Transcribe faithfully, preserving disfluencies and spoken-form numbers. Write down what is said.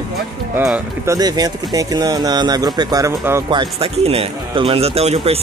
Ó, aqui todo evento que tem aqui na, na, na agropecuária, o Quartz tá aqui, né? Pelo menos até onde eu percebi.